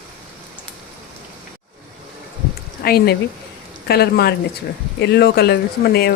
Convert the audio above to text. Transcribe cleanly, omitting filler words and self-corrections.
అయినవి కలర్ మారినాయి చూడండి, ఎల్లో కలర్ నుంచి మన.